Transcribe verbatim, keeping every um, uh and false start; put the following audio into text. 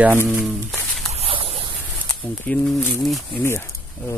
Dan mungkin ini ini ya.